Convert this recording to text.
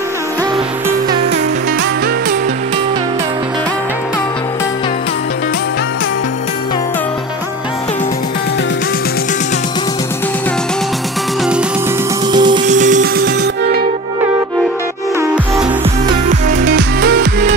(no speech)